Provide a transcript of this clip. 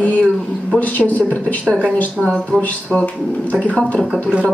И большей частью я предпочитаю, конечно, творчество таких авторов, которые